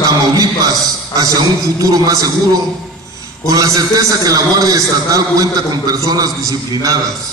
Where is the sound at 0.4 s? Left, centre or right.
Right.